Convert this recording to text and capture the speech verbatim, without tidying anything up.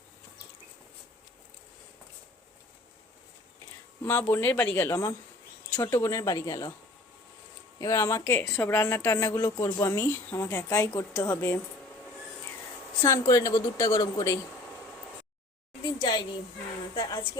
মা বোনের বাড়ি গেল, আমার ছোট বোনের বাড়ি গেল। এবার আমাকে সব রান্না টান্নাগুলো করব আমি, আমাকে একাই করতে হবে। স্নান করে নেবো দুধটা গরম করেই। একদিন যাইনি, তাই আজকে।